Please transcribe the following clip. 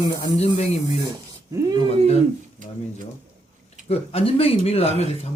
안전뱅이 밀로 만든 라면이죠. 그 안전뱅이 밀 라면 이렇게.